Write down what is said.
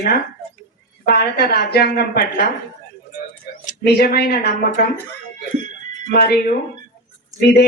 భారత రాజ్యాంగం పట్ల నిజమైన నమ్మకం మరియు విధేయత.